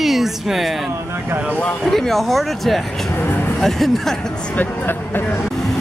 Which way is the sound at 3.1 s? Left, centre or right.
Left.